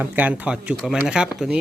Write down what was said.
ทำการถอดจุกออกมานะครับ ตัวนี้